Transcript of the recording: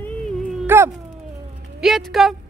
Kom. Piet, kom.